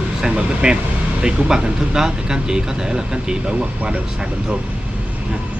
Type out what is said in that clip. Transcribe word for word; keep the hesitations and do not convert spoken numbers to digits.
Sang bằng Bitmain. Thì cũng bằng hình thức đó thì các anh chị có thể là các anh chị đổi qua, qua được xài bình thường. Ha.